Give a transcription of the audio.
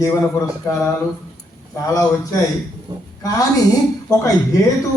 జీవన పురస్కారాలు చాలా వచ్చాయి. కానీ ఒక హేతు.